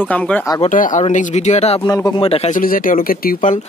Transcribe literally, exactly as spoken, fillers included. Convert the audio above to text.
কাম কৰে। আগতে আৰু নেক্সট ভিডিঅ' এটা আপোনালোকক মই দেখাইছিলোঁ যে তেওঁলোকে টিউপাল।